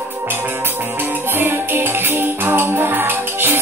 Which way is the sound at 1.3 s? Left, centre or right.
Right.